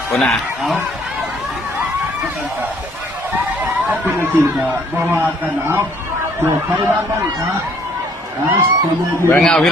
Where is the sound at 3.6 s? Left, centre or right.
Right.